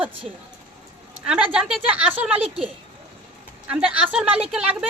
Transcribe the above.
হচ্ছে? আমরা জানতে চাই আসল মালিককে, আমাদের আসল মালিককে লাগবে।